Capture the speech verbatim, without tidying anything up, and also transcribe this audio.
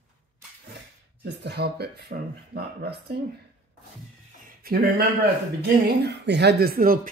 just to help it from not rusting. If you remember at the beginning, we had this little